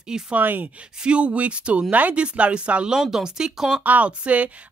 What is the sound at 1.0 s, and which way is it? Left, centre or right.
A woman's voice, right.